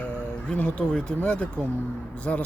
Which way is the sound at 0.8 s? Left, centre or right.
Centre.